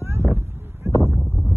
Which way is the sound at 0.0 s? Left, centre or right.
Right.